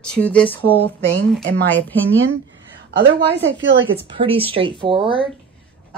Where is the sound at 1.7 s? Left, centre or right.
Centre.